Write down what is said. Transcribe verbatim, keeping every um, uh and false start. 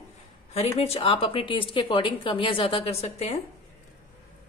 हरी मिर्च आप अपने टेस्ट के अकॉर्डिंग कम या ज़्यादा कर सकते हैं।